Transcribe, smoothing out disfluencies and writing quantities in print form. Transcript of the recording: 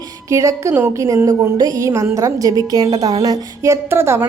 കിഴക്ക് നോക്കി നിന്നുകൊണ്ട് ഈ മന്ത്രം ജപിക്കേണ്ടതാണ്. എത്ര തവണ